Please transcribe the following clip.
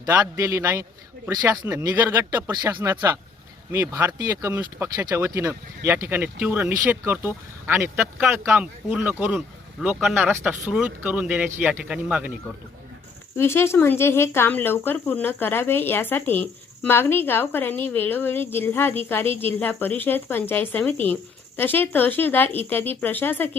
दाद दिली नाही. प्रशासन निगरगट्ट प्रशासनाचा मी भारतीय कम्युनिस्ट पक्षाच्या वतीनं या ठिकाणी तीव्र निषेध करतो आणि तत्काळ काम पूर्ण करून लोकांना रस्ता सुरळीत करून देण्याची या ठिकाणी मागणी करतो. विशेष म्हणजे हे काम लवकर पूर्ण करावे यासाठी मागणी गावकऱ्यांनी वेळोवेळी जिल्हाधिकारी, जिल्हा परिषद, पंचायत समिती तसेच तहसीलदार इत्यादी प्रशासकीय.